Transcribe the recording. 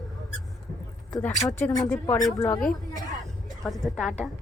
তো দেখা হচ্ছে তোমাদের পরের ব্লগে, আপাতত টাটা।